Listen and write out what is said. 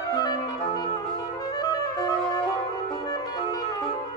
(no speech)